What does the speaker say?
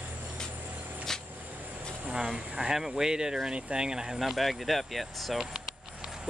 I haven't weighed it or anything, and I have not bagged it up yet, so.